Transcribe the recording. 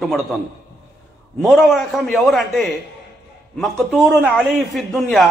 కొట్టుముడుతుంది. మూడవ రకం ఎవరంటే మక్తూరున్ అలీ ఫి దున్యా.